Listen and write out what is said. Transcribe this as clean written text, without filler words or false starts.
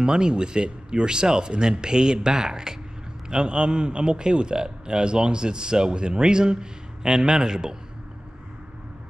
Money with it yourself and then pay it back. I'm okay with that, as long as it's within reason and manageable.